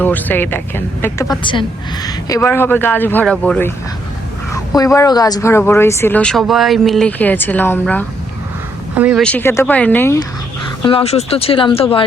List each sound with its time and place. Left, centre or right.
0.0 s speech: centre
10.8 s speech: centre